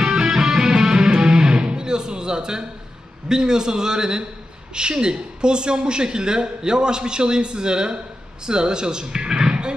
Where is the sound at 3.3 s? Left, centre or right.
Right.